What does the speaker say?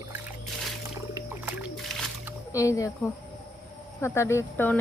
এই দেখো পাতাটি একটা।